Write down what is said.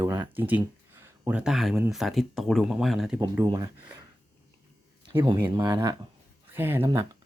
นะจริงๆ โอนาต้ามันสัตว์ที่โตเร็วมากๆนะที่ผมดูมา ที่ผมเห็นมานะฮะแค่น้ำหนัก